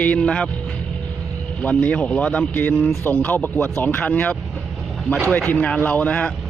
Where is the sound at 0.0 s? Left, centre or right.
Centre.